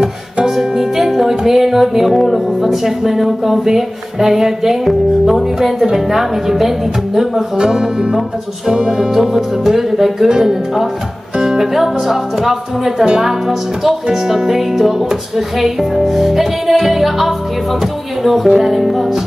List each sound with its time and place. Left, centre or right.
0.5 s music: centre
1.3 s speech: centre
7.5 s speech: centre
8.6 s music: right
9.1 s speech: centre
11.3 s music: centre
12.0 s speech: centre
13.0 s music: right
13.3 s speech: centre